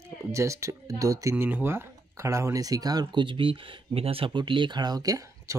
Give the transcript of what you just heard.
Just 2-3 दिन हुआ खड़ा होने सीखा और कुछ भी बिना सपोर्ट लिए खड़ा होके।